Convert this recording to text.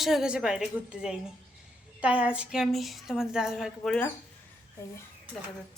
হয়ে গেছে বাইরে ঘুরতে যাইনি, তাই আজকে আমি তোমাদের দাদাভাইকে বললাম, এই যে দেখা যাচ্ছে।